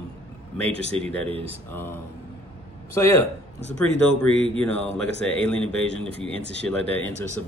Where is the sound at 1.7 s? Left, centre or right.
Centre.